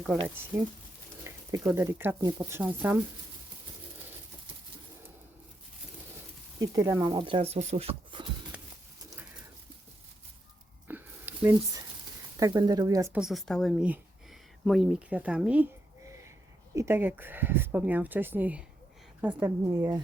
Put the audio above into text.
Leci. Tylko delikatnie potrząsam. I tyle mam od razu suszków. Więc tak będę robiła z pozostałymi moimi kwiatami. I tak jak wspomniałam wcześniej, następnie je